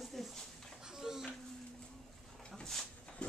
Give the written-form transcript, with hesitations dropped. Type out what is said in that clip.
This?